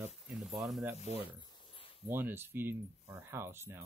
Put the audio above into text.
Up in the bottom of that boiler. One is feeding our house now.